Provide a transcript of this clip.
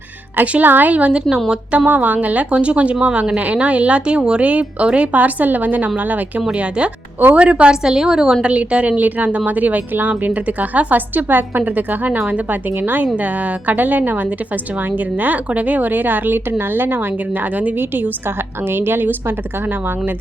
ஆக்சுவலாக ஆயில் வந்துட்டு நான் மொத்தமாக வாங்கலை, கொஞ்சம் கொஞ்சமாக வாங்கினேன். ஏன்னா எல்லாத்தையும் ஒரே ஒரே பார்சலில் வந்து நம்மளால் வைக்க முடியாது. ஒவ்வொரு பார்சல்லையும் ஒரு 1.5 லிட்டர் 2 லிட்டர் அந்த மாதிரி வைக்கலாம் அப்படின்றதுக்காக ஃபஸ்ட்டு பேக் பண்ணுறதுக்காக நான் வந்து பார்த்திங்கன்னா இந்த கடலெண்ணெய் வந்துட்டு ஃபஸ்ட்டு வாங்கியிருந்தேன். கூடவே ஒரே ஒரு 1/2 லிட்டர் நல்லெண்ணெய் வாங்கியிருந்தேன். அது வந்து வீட்டு யூஸ்க்காக, அங்கே இந்தியாவில் யூஸ் பண்ணுறதுக்காக நான் வாங்கினது.